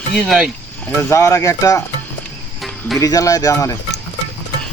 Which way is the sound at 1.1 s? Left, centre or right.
Left.